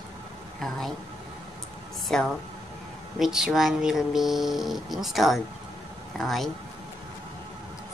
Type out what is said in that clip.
Okay. So, which one will be installed? Okay.